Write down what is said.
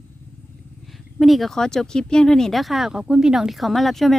มื้อนี้ก็ขอจบคลิปเพียงเท่านี้เด้อค่ะ ขอบคุณพี่น้องที่เข้ามารับชม